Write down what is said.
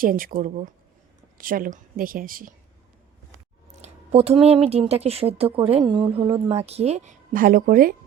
Change করব। চলো দেখে আসি। প্রথমেই আমি ডিমটাকে সেদ্ধ করে নুন হলুদ মাখিয়ে ভালো করে।